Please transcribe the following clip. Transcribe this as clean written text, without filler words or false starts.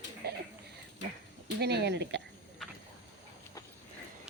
ഇവനെ ഞാൻ എടുക്കാം.